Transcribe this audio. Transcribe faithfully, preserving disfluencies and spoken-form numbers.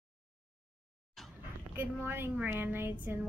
Good morning, Moranites, and